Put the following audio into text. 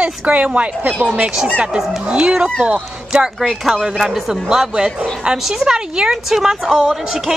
This gray and white pit bull mix. She's got this beautiful dark gray color that I'm just in love with. She's about a year and 2 months old, and she came